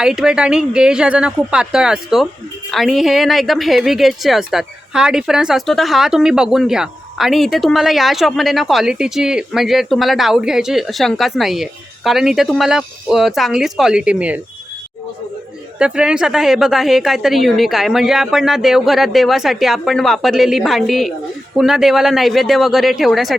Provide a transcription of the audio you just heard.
Light weight आणि gauge ह्याचा ना खूप पातळ असतो आणि हे ना एकदम हेवी गेजचे असतात. हा डिफरन्स असतो, तर हा तुम्ही बघून घ्या. आणि इथे तुम्हाला या शॉपमध्ये ना क्वालिटीची म्हणजे तुम्हाला डाऊट घ्यायची शंकाच नाही आहे, कारण इथे तुम्हाला चांगलीच क्वालिटी मिळेल. तर फ्रेंड्स, आता हे बघा, हे काहीतरी युनिक आहे. म्हणजे आपण ना देवघरात देवासाठी आपण वापरलेली भांडी पुन्हा देवाला नैवेद्य वगैरे ठेवण्यासाठी.